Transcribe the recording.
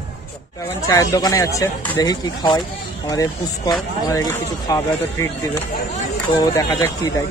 এখন চায়ের দোকানে যাচ্ছে, দেখি কি খাওয়াই। আমাদের পুষ্কর আমাদেরকে কিছু খাওয়াবে, হয়তো ট্রিট দিবে, তো দেখা যাক কি দেয়।